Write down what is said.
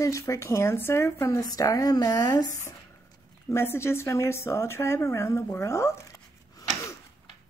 For Cancer from the Star MS. Messages from your soul tribe around the world.